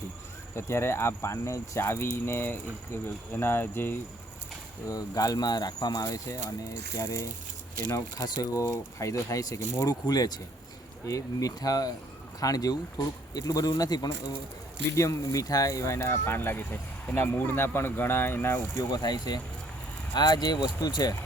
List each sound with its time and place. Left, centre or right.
0.5 s speech: left
4.9 s speech: left
7.9 s speech: left
11.0 s speech: left
14.8 s speech: left
18.7 s speech: left